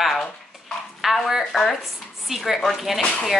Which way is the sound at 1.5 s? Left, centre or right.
Centre.